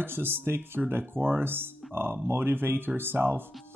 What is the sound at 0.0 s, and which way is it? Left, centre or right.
Speech, right.